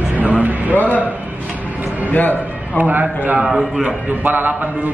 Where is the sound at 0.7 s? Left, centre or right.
Left.